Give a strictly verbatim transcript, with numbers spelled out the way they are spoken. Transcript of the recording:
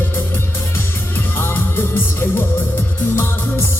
가는 세월 막을 수.